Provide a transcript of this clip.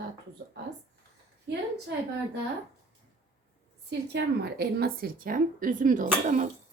Daha tuzu az. Yarım çay bardağı sirkem var. Elma sirkem. Üzüm de olur ama.